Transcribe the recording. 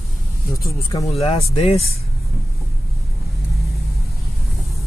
Nosotros buscamos las Ds.